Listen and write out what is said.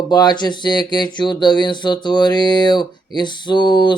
Побачивши, яке чудо він сотворив, Ісус.